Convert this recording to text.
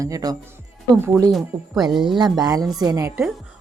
കേട്ടോ. ഉപ്പും പുളിയും ഉപ്പും എല്ലാം ബാലൻസ് ചെയ്യാനായിട്ട്.